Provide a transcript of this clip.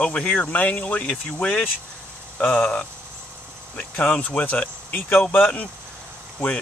Over here manually if you wish. It comes with an eco button, which